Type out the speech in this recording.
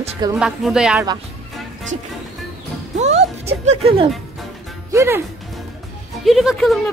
Çıkalım, bak burada yer var. Çık. Hop, çık bakalım. Yürü. Yürü bakalım.